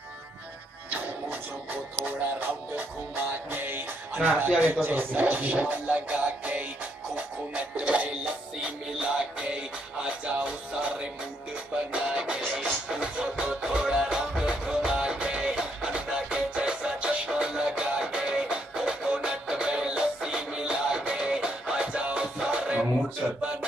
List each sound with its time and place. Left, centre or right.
3.5 s music: right